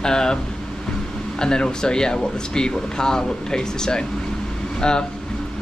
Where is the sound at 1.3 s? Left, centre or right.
Centre.